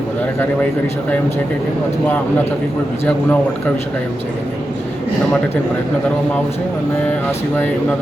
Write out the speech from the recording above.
વધારે કાર્યવાહી કરી શકાય એમ છે કે કેમ, અથવા આમના થકી કોઈ બીજા ગુનાઓ અટકાવી શકાય એમ છે કે કેમ, એના માટે તે પ્રયત્ન કરવામાં આવશે. અને આ સિવાય એમના